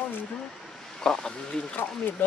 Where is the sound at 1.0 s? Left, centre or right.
Centre.